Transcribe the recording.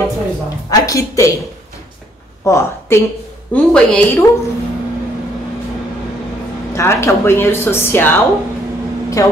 Aqui tem, ó, tem um banheiro, tá? Que é o banheiro social, que é o